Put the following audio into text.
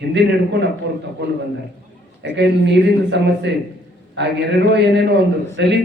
ಹಿಂದಿನ ಹಿಡ್ಕೊಂಡು ಅಪ್ಪವ್ರು ತಕೊಂಡು ಬಂದಾರ. ಯಾಕಂದ್ರೆ ಇಲ್ಲಿ ನೀರಿನ ಸಮಸ್ಯೆ ಇತ್ತು. ಆಗ ಯಾರ್ಯಾರೋ ಏನೇನೋ ಒಂದು ದಲಿತ.